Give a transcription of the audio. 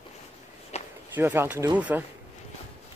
Je vais faire un truc de ouf, hein.